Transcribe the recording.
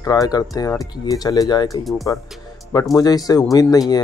Try करते हैं यार कि ये चले जाए कहीं ऊपर, बट मुझे इससे उम्मीद नहीं है।